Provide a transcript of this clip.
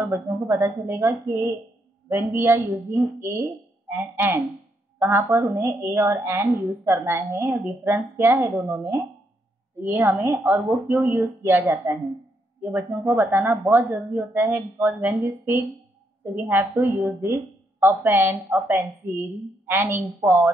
और बच्चों को पता चलेगा कि when we are using a and an, कहाँ पर उन्हें ए और एन यूज़ करना है, डिफरेंस क्या है दोनों में, ये हमें और वो क्यों यूज़ किया जाता है, ये बच्चों को बताना बहुत ज़रूरी होता है। Because when we speak तो we have to use this a pen, a pencil, an ink pot.